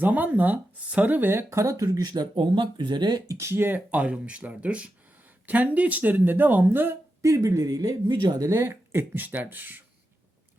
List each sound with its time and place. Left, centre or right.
0.0 s speech: right
2.7 s speech: right
3.2 s speech: right
3.9 s speech: centre
7.2 s speech: right
8.4 s speech: right
9.2 s speech: right